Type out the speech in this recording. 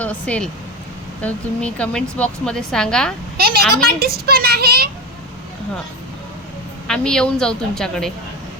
असेल तर तुम्ही कमेंट्स बॉक्समध्ये सांगा. हे मेकअप आर्टिस्ट पण आहे. हां, आम्ही येऊन जाऊ तुमच्याकडे.